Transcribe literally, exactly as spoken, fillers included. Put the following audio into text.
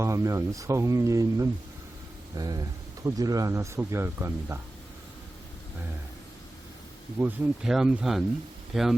하면 서흥리에 있는 에, 토지를 하나 소개할까 합니다. 에, 이곳은 대암산, 대암.